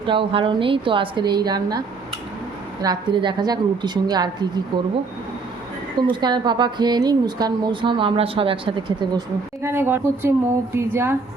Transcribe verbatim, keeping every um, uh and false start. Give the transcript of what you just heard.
টাও ভালো নেই, তো আজকের এই রান্না। রাত্রিরে দেখা যাক রুটির সঙ্গে আর কি কি করব। তো মুস্কানের পাপা খেয়ে নিই, মুস্কান, মৌসুম, আমরা সব একসাথে খেতে বসবো। এখানে গল্প হচ্ছে মৌ, পিজা।